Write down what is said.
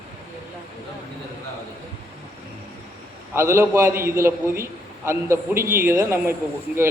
அதில் பாதி இதில் போதி அந்த பிடுங்கிக்கிறத நம்ம இப்போ இங்கே.